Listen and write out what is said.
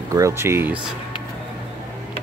Grilled cheese.